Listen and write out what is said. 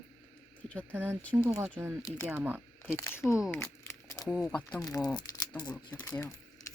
디저트는 친구가 준 이게 아마 대추 고 같은 거였던 걸로 기억해요.